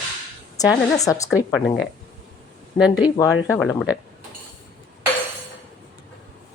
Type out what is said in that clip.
சேனலை சப்ஸ்கிரைப் பண்ணுங்கள். நன்றி, வாழ்க வளமுடன்.